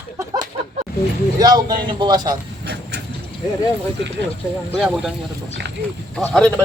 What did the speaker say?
Kuya, huwag na ninyo bawasan. Kuya, huwag na ninyo bawasan. Oh, ari na ba?